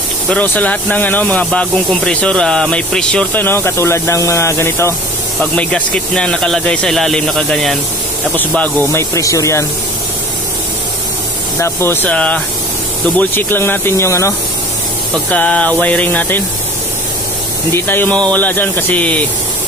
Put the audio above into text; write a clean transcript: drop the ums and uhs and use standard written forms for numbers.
Pero sa lahat ng ano, mga bagong compressor, may pressure to, no? Katulad ng mga ganito. Pag may gasket na nakalagay sa ilalim, nakaganyan, tapos bago, may pressure yan. Tapos double check lang natin yung ano, pagka wiring natin. Hindi tayo mawawala dyan kasi.